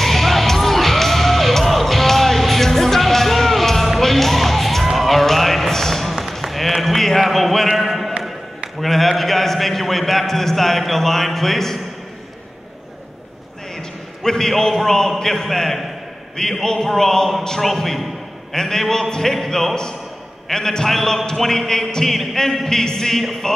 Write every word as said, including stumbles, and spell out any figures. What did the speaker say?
All right, gentlemen, back to the line, please. All right, and we have a winner. We're gonna have you guys make your way back to this diagonal line, please. Stage with the overall gift bag, the overall trophy, and they will take those and the title of twenty eighteen N P C.